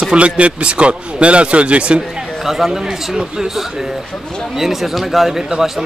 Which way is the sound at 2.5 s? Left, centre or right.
Centre.